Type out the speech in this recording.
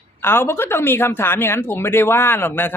เอามันก็ต้องมีคำถามอย่างนั้นผมไม่ได้ว่าหรอกนะ